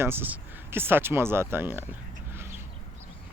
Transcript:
İmkansız. Ki saçma zaten yani.